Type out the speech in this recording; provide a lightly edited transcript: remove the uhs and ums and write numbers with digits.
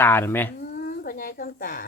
ตานั่นแหม พ่อใหญ่คำตา